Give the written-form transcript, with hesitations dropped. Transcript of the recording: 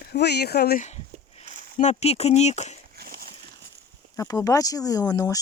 Виїхали на пікнік. А побачили воно.